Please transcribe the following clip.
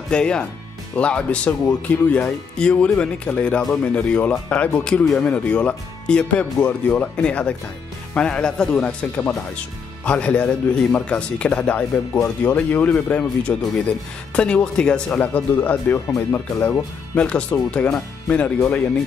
Shaqeeyaan laacib isagu wakiil u yahay iyo weliba ninka la yidhaahdo Mino Raiola, laacib wakiil u yahay Mino Raiola iyo Pep Guardiola inay adag tahay, macnaa cilaaqad wanaagsan kama dhacayso. Hal xilciyaareed wixii markaasi ka dhex dhacay Pep Guardiola iyo weliba Ibrahimovic ood ogeedeen, tanii waqtigaasi cilaaqadoodu aad bay u xumayd marka la eego. Meel kasta uu tagana Mino Raiola iyo nin.